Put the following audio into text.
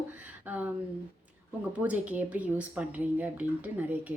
உங்கள் பூஜைக்கு எப்படி யூஸ் பண்ணுறீங்க அப்படின்ட்டு நிறைய.